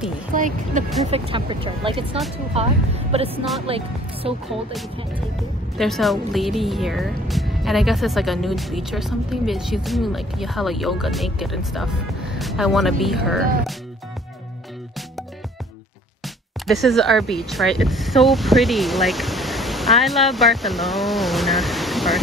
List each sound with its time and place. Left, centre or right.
0.3 s speech: right
5.8 s speech: centre
16.6 s speech: centre